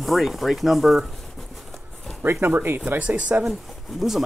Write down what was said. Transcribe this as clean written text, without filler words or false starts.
Break number 8. Did I say 7? I'm losing my